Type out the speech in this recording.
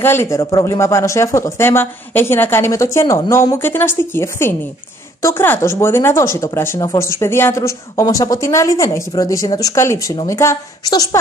Μεγαλύτερο πρόβλημα πάνω σε αυτό το θέμα έχει να κάνει με το κενό νόμου και την αστική ευθύνη. Το κράτος μπορεί να δώσει το πράσινο φως στους παιδιάτρους, όμως από την άλλη δεν έχει φροντίσει να τους καλύψει νομικά στο